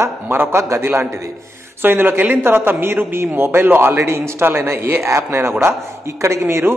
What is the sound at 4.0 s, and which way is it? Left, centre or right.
A man's voice, right.